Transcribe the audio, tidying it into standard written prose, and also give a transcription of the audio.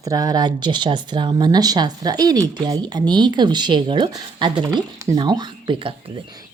ರಾಜ್ಯಶಾಸ್ತ್ರ, ಮನಃಶಾಸ್ತ್ರ, ಈ ರೀತಿಯಾಗಿ ಅನೇಕ ವಿಷಯಗಳು ಅದರಲ್ಲಿ ನಾವು ಹಾಕಬೇಕಾಗ್ತದೆ.